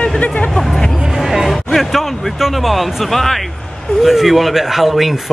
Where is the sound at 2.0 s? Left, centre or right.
Centre.